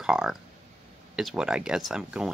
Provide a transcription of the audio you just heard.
car, is what I guess I'm going.